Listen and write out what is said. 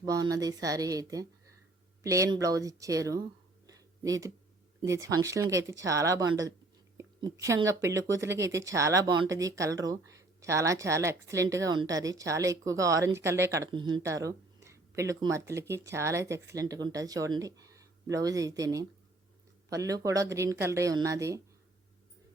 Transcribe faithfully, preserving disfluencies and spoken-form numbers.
బాగున్నది ఈ శారీ అయితే. ప్లెయిన్ బ్లౌజ్ ఇచ్చారు. ఇది ఇది ఫంక్షన్కి అయితే చాలా బాగుంటుంది. ముఖ్యంగా పెళ్లి కూతురికి అయితే చాలా బాగుంటుంది. ఈ కలరు చాలా చాలా ఎక్సలెంట్గా ఉంటుంది. చాలా ఎక్కువగా ఆరెంజ్ కలరే కడుతుంటారు పెళ్లి కుమార్తెలకి. చాలా అయితే ఎక్సలెంట్గా ఉంటుంది. చూడండి, బ్లౌజ్ అయితేనే. పళ్ళు కూడా గ్రీన్ కలరే ఉన్నది.